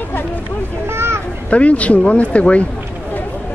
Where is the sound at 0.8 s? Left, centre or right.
Right.